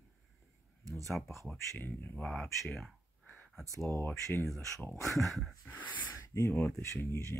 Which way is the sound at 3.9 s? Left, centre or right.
Left.